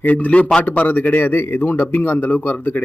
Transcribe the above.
எதுலேயும் பாட்டு பாடுறது கிடையாது, எதுவும் டப்பிங் அந்த அளவுக்கு வர்றது கிடையாது.